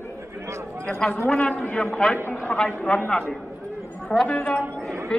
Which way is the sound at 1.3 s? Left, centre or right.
Centre.